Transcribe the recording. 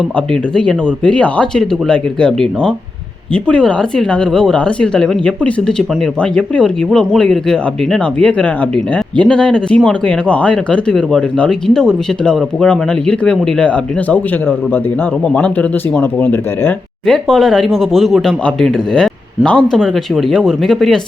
அப்படின்றது என்ன ஒரு பெரிய ஆச்சரியத்துக்குள்ளாக்கியிருக்கு அப்படின்னும், இப்படி ஒரு அரசியல் நகர்வை ஒரு அரசியல் தலைவன் எப்படி சிந்திச்சு பண்ணியிருப்பான், எப்படி அவருக்கு இவ்வளோ மூளை இருக்கு அப்படின்னு நான் வியக்கிறேன் அப்படின்னு, என்னதான் எனக்கு சீமானுக்கும் எனக்கும் 1000 கருத்து வேறுபாடு இருந்தாலும் இந்த ஒரு விஷயத்துல அவரை புகழாம என்னால் இருக்கவே முடியல அப்படின்னு சவுக்கு சங்கர் அவர்கள் பார்த்தீங்கன்னா ரொம்ப மனம் திறந்து சீமானை புகழ்ந்திருக்காரு. வேட்பாளர் அறிமுக பொதுக்கூட்டம் அப்படின்றது நாம் தமிழர் கட்சியுடைய ஒரு மிகப்பெரிய